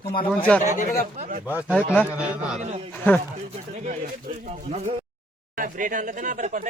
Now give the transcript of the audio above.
दोन चार आहेत ना. ब्रेड आणलं तर ना.